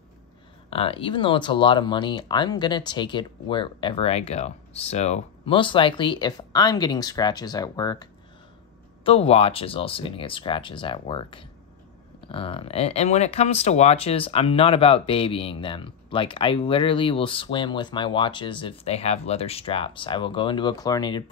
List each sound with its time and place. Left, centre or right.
0.7 s speech: left